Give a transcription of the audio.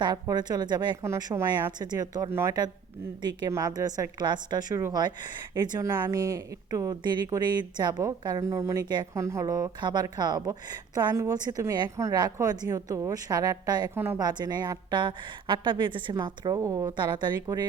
তারপরে চলে যাবো। এখনও সময় আছে, যেহেতু 9টার দিকে মাদ্রাসার ক্লাসটা শুরু হয়, এই জন্য আমি একটু দেরি করেই যাব, কারণ নুরমণিকে এখন হলো খাবার খাওয়াবো। তো আমি বলছি তুমি এখন রাখো, যেহেতু 8:30 এখনও বাজে নেই, 8টা বেজেছে মাত্র, ও তাড়াতাড়ি করে।